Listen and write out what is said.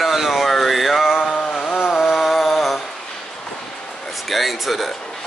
Don't know where we are. Let's get into the.